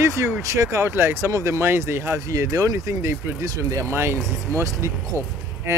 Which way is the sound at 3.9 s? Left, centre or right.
Right.